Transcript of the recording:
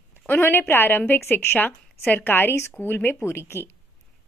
उन्होंने प्रारंभिक शिक्षा सरकारी स्कूल में पूरी की।